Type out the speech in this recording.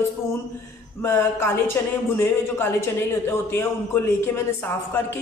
Spoon काले चने, भुने हुए जो काले चने होते हैं उनको लेके मैंने साफ़ करके।